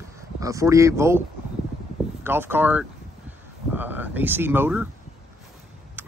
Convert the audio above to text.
48 volt golf cart AC motor.